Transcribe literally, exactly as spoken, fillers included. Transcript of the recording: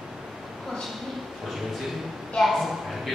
Ho Chi Minh. Ho Chi Minh City? Yes. Very good.